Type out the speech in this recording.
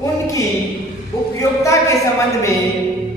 उनकी उपयोगिता के संबंध में।